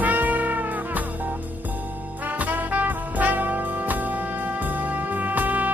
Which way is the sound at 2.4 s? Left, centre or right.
Right.